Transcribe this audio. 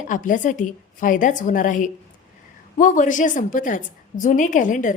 आपल्यासाठी फायदाच होणार आहे व वर्ष संपताच जुने कॅलेंडर.